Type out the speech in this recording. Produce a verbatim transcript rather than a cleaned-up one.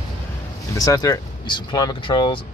In the center, you see some climate controls.